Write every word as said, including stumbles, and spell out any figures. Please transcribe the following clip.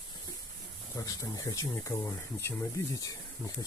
Так что не хочу никого ничем обидеть, не хочу.